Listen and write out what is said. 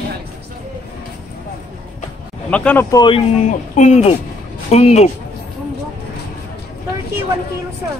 Magkano po yung umbok? Umbok. Umbok. 30, 1 kilo, sir.